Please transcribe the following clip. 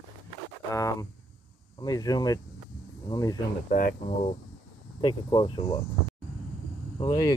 Let me zoom it back and we'll take a closer look. Well, there you